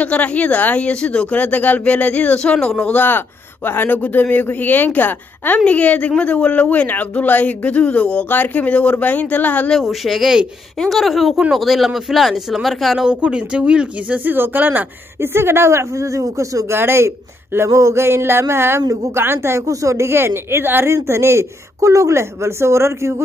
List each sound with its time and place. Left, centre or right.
0.0 s speech: centre
9.7 s speech: centre
13.1 s speech: centre; by 23.2 s right